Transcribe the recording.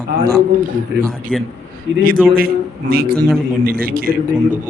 ആര്യൻ ഇതോടെ നീക്കങ്ങൾ മുന്നിലേക്ക് കൊണ്ടുപോകും.